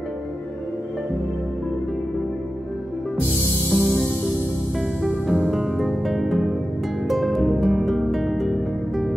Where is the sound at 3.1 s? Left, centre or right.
Right.